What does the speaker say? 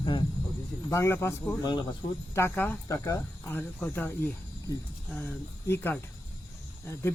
হ্যাঁ। Bangla passport, Bangla passport, টাকা, টাকা, আর কটা ই কার্ড।